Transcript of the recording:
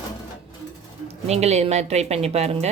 நீங்களும் இது மாதிரி ட்ரை பண்ணி பாருங்கள்.